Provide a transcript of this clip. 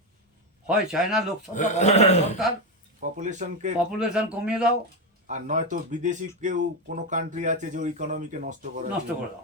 হয় চায়না লোক সংখ্যা কমানো দরকার, পপুলেশনকে পপুলেশন কমিয়ে দাও, আর নয়তো বিদেশি কেউ কোনো কান্ট্রি আছে যে ওই ইকোনমিকে নষ্ট করা নষ্ট করে দাও।